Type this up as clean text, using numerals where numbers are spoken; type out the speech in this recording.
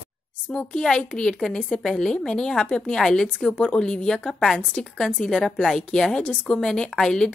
Smoky आई create करने से पहले मैंने यहाँ पे अपनी आईलिड्स के ऊपर ओलिविया का PAN stick concealer apply किया है, जिसको मैंने आईलिड